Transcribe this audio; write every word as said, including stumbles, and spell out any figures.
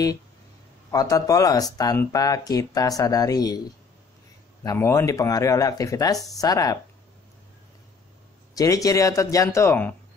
Otot polos tanpa kita sadari, namun dipengaruhi oleh aktivitas saraf. Ciri-ciri otot jantung.